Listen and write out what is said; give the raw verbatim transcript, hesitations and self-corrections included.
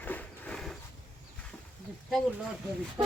ตื่นรถ